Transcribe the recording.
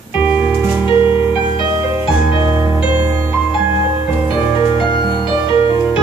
(no speech)